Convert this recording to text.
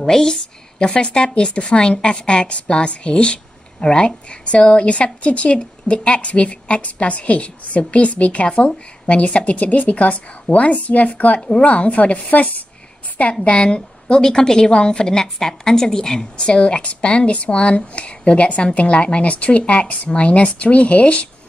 Ways. Your first step is to find fx plus h. Alright, so you substitute the x with x plus h. So please be careful when you substitute this, because once you have got wrong for the first step, then it will be completely wrong for the next step until the end. So expand this one, you'll get something like minus 3x minus 3h.